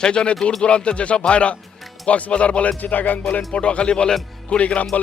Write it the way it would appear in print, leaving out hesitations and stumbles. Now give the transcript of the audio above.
সেই জন্য দূর দূরান্তে যেসব ভাইরা কক্সবাজার বলেন, চিটাগাং বলেন, পটুয়াখালী বলেন, কুড়িগ্রাম বলেন।